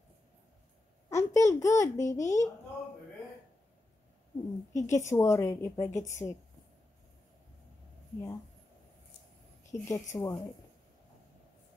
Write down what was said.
I feel good, baby. I know, baby. He gets worried if I get sick. Yeah. He gets worried.